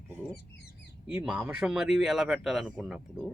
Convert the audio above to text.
ఇప్పుడు ఈ మాంసం మరి ఎలా పెట్టాలనుకున్నప్పుడు.